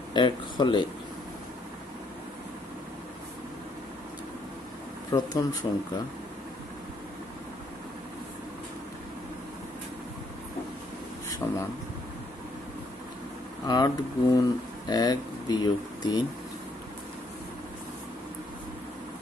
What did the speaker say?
এক হলে প্রথম সংখ্যা সমান 8 গুণ 1 বিয়োগ 3।